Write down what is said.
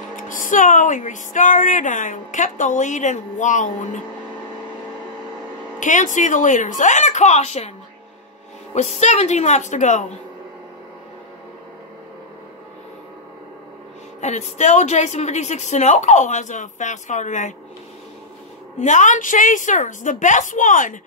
So we restarted and I kept the lead and won. Can't see the leaders. And a caution! With 17 laps to go. And it's still Jason 56. Sunoco has a fast car today. Non-chasers, the best one.